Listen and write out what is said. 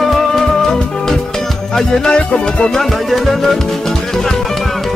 Ayela ekomokomia na yelele.